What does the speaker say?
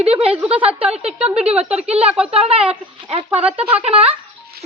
ফেসবুকে ছাড়তে TikTok video করতে কিল্লা করতে না, এক পাড়াতে থাকে না।